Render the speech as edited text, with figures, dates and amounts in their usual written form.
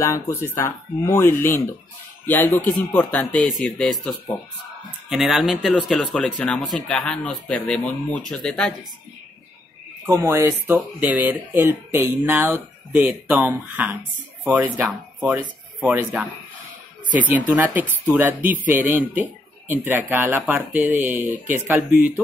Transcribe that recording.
Blancos, está muy lindo. Y algo que es importante decir de estos pops. Generalmente los que los coleccionamos en caja nos perdemos muchos detalles. Como esto de ver el peinado de Tom Hanks. Forrest Gump, Forrest, Forrest Gump. Se siente una textura diferente entre acá la parte de que es calvito.